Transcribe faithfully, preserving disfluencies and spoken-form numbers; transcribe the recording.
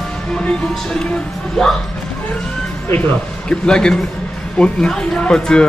Ekelhaft. Gebt ein Like in, unten, falls ihr